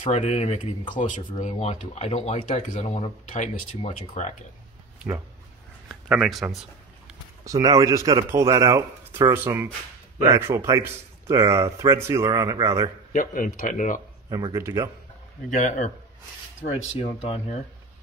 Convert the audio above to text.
Thread it in and make it even closer if you really want to. I don't like that because I don't want to tighten this too much and crack it. No, that makes sense. So now we just got to pull that out, throw some actual pipes, thread sealer on it rather. Yep, and tighten it up. And we're good to go. We got our thread sealant on here.